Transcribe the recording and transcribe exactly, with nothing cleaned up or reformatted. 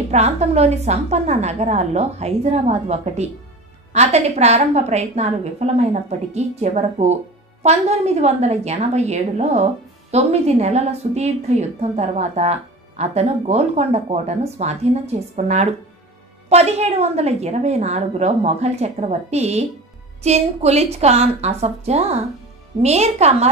ప్రాంతంలోని సంపన్న నగరాల్లో హైదరాబాద్ ఒకటి. అతని ప్రారంభ ప్రయత్నాలు విఫలమైనప్పటికీ చివరకు పంతొమ్మిది వందల ఎనభై ఏడులో తొమ్మిది నెలల సుదీర్ఘ యుద్ధం తర్వాత అతను గోల్కొండ కోటను స్వాధీనం చేసుకున్నాడు. పదిహేడు వందల ఇరవై నాలుగులో మొఘల్ చక్రవర్తి చిన్ కులిచ్ ఖాన్ అసఫ్జా మీర్ కమర్.